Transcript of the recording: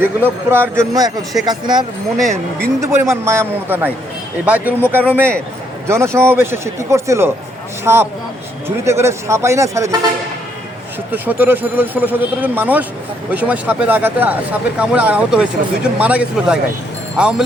যেগুলো পোড়ার জন্য এখন শেখ হাসিনার মনে বিন্দু পরিমাণ মায়া মমতা নাই। এই বাইতুল মোকাররমে জনসমাবেশে সে কী করছিল? সাপ ঝুড়িতে করে সাপ আইনা ছাড়ে দিচ্ছিল। 17, 16, 17 জন মানুষ ওই সময় সাপের আঘাতে, সাপের কামড়ে আহত হয়েছিল, দুইজন মারা গেছিল জায়গায়। আওয়ামী।